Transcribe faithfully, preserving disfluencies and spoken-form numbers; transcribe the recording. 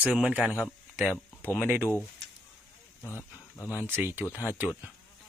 ซึมเหมือนกันครับ แต่ผมไม่ได้ดู นะครับประมาณสี่จุดห้าจุด